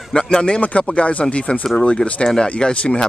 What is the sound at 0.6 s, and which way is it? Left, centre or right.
Speech, left.